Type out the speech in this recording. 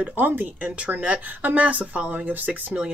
On the internet, amass a following of 6 million.